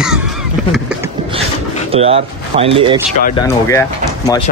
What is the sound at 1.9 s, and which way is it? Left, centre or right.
Speech, centre.